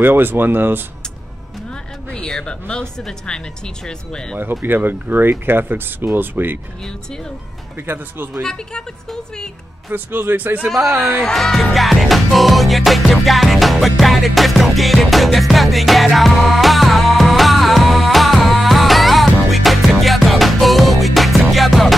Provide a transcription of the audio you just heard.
We always won those. Not every year, but most of the time the teachers win. Well, I hope you have a great Catholic Schools Week. You too. Happy Catholic Schools Week. Happy Catholic Schools Week. Catholic Schools Week. Say bye. You got it. Oh, you think you got it, but got it, just don't get it till there's nothing at all. We get together, oh, we get together.